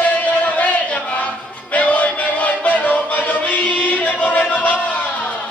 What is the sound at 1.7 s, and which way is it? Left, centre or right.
Music, left.